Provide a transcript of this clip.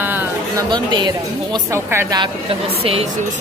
Na bandeira. Vou mostrar o cardápio pra vocês e os